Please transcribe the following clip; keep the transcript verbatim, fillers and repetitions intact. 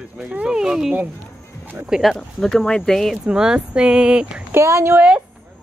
Make yourself comfortable. Cuidado. Look at my dad's Mustang. ¿Qué año es?